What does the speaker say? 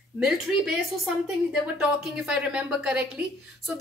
Military base or something they were talking, if I remember correctly. So.